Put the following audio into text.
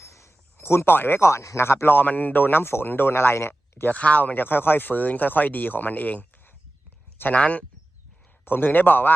คุณปล่อยไว้ก่อนนะครับ รอมันโดนน้ำฝนโดนอะไรเนี่ย เดี๋ยวข้าวมันจะค่อยๆฟื้น ค่อย ๆ ดีของมันเอง ฉะนั้น ผมถึงได้บอกว่า